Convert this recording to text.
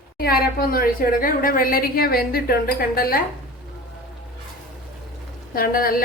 ഈ അരപ്പൊന്ന് ഒഴിച്ചു കൊടുക്കുക. ഇവിടെ വെള്ളരിക്ക വെന്തിട്ടുണ്ട്, കണ്ടല്ലേ? അതുകൊണ്ട് നല്ല.